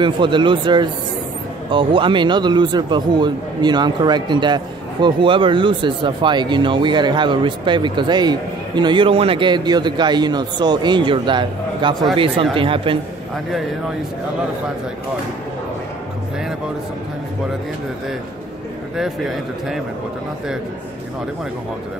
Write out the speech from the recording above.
Even for the losers, or who, I mean, not the loser, but who, you know, I'm correcting that. For whoever loses a fight, you know, we gotta have a respect because, hey, you know, you don't want to get the other guy, you know, so injured that, God forbid, something happen. And yeah, you know, you see a lot of fans like, oh, complain about it sometimes, but at the end of the day, they're there for your entertainment, but they're not there to, you know, they want to go home to their